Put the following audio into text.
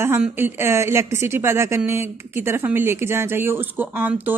हम इलेक्ट्रिसिटी पैदा करने की तरफ हमें लेके जाना चाहिए, उसको आमतौर।